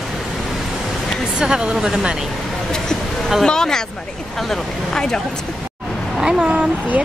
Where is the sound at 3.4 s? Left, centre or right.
Centre.